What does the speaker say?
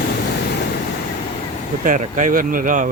ഇപ്പോൾ തിരക്കായി വരുന്നു.